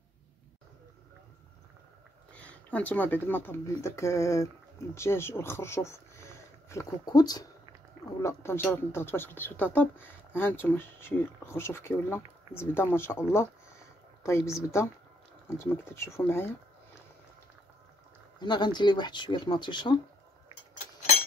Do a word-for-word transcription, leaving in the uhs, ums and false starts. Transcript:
هانتوما بعد ما طاب داك الدجاج والخرشوف في الكوكوت اولا طنجره الضغط فاش رديتو طاب، هانتوما شي الخرشوف كي ولا زبدة ما شاء الله، طيب زبدة. هانتوما كي تشوفوا معايا. هنا غندير ليه واحد شوية مطيشه.